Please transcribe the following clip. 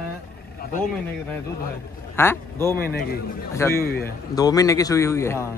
2 महीने की नहीं दूध है। हैं? 2 महीने की। अच्छा। सुई हुई है। 2 महीने की सुई हुई है। हाँ।